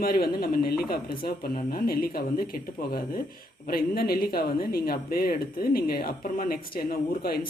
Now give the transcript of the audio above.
மாதிரி வந்து நம்ம நெல்லிக்காய் ப்ரிசர்வ் பண்ணோம்னா நெல்லிக்காய் வந்து கெட்டு போகாது. அப்புறம் இந்த நெல்லிக்காய் வந்து நீங்கள் அப்படியே எடுத்து நீங்கள் அப்புறமா நெக்ஸ்ட் என்ன ஊறுகாய்.